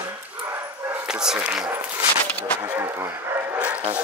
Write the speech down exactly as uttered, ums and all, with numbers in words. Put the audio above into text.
Good sit here. How's my boy? How's